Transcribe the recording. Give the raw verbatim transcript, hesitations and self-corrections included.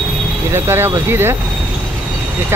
ये सरकार यहाँ मस्जिद है।